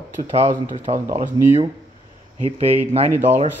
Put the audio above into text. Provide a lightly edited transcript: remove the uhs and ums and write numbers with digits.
$2,000, $3,000 new. He paid $90.